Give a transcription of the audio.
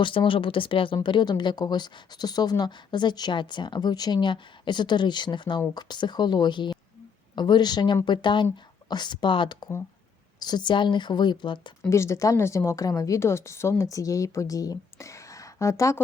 Це може бути сприятливим періодом для когось стосовно зачаття, вивчення езотеричних наук, психології, вирішенням питань спадку, соціальних виплат. Більш детально зніму окреме відео стосовно цієї події. Також